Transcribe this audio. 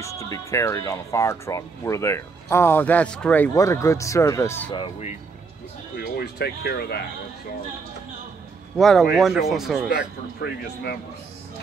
To be carried on a fire truck, we're there. Oh, that's great. What a good service. So we always take care of that. That's our What a wonderful service. Respect for the previous members.